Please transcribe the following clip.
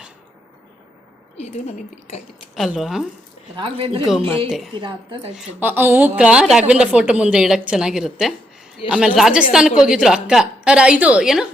ಇದು ನನಗೆ ಬೇಕಾಗಿತ್ತು. ಅಲ್ವಾ? ರಾಘವೇಂದ್ರ ಗೋಮಾತೆ. ಇಡ್ತೀರಾ ಅಂತ ನಾನ್ ಚೆನ್ನಾಗಿ ಹ್ಞೂಕ್ಕ, ರಾಘವೇಂದ್ರ ಫೋಟೋ ಮುಂದೆ ಇಡಕ್ಕೆ ಚೆನ್ನಾಗಿರುತ್ತೆ. ಆಮೇಲೆ ರಾಜಸ್ಥಾನಕ್ಕೆ ಹೋಗಿದ್ರು ಅಕ್ಕ. ಇದು ಏನು?